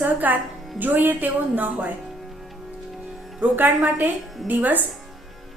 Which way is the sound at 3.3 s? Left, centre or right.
Right.